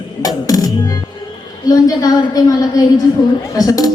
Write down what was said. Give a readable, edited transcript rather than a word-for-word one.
बरं, तुम्ही? लोणच्यात आवडते मला कैरीची फोड. कशात?